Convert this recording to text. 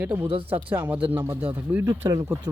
এটা বোঝাতে চাচ্ছে আমাদের নাম্বার দেওয়া থাকবে ইউটিউব চ্যানেল।